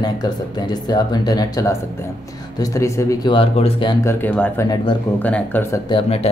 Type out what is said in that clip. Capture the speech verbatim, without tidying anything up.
Connect कर सकते हैं, जिससे आप इंटरनेट चला सकते हैं। तो इस तरीके से भी Q R code scan करके वाईफाई नेटवर्क को कनेक्ट कर सकते हैं अपने।